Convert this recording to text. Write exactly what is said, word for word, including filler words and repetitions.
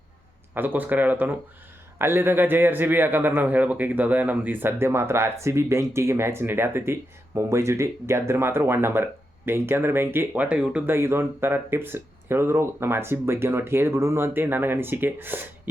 ಅದಕ್ಕೋಸ್ಕರ ಹೇಳ್ತಾನು. ಅಲ್ಲಿ ತನಕ ಜೈ R C B. ಯಾಕಂದ್ರೆ ನಾವು ಹೇಳ್ಬೇಕಾಗಿದ್ದದ ನಮ್ದು ಈ ಸದ್ಯ ಮಾತ್ರ R C B ಬೆಂಕಿಗೆ ಮ್ಯಾಚ್ ನಡೆಯತೈತಿ ಮುಂಬೈ ಜೊತೆ. ಗೆದ್ರೆ ಮಾತ್ರ ಒನ್ ನಂಬರ್, ಬೆಂಕಿ ಅಂದ್ರೆ ಬೆಂಕಿ. ಒಟ್ಟು ಯೂಟ್ಯೂಬ್ದಾಗ ಇದೊಂದು ಥರ ಟಿಪ್ಸ್ ಹೇಳಿದ್ರು ನಮ್ಮ R C B ಬಗ್ಗೆ ಒಟ್ಟು ಹೇಳಿಬಿಡುನು ಅಂತೇಳಿ ನನಗೆ ಅನಿಸಿಕೆ.